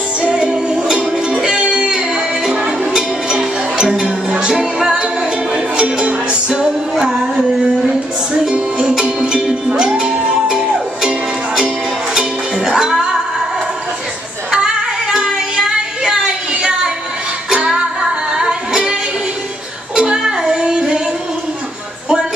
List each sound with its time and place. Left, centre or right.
0.2 s music: right
1.6 s music: right
6.6 s music: centre
8.5 s music: right
14.5 s music: centre
20.0 s child singing: centre